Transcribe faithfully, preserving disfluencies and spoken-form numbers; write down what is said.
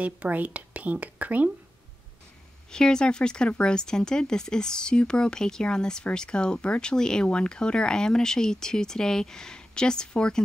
A bright pink cream. Here's our first coat of Rose Tinted. This is super opaque here on this first coat, virtually a one coater. I am going to show you two today just for